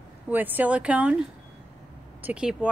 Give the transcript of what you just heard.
with silicone to keep